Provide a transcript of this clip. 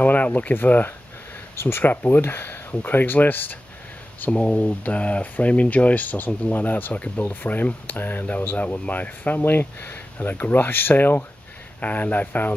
I went out looking for some scrap wood on Craigslist, some old framing joists or something like that, so I could build a frame. And I was out with my family at a garage sale, and I found